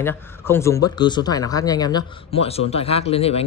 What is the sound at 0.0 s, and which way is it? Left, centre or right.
Speech, centre.